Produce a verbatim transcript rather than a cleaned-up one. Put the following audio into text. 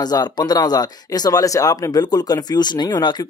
हज़ार, पंद्रह हज़ार। इस हवाले से आपने बिल्कुल कन्फ्यूज़ नहीं होना, क्योंकि।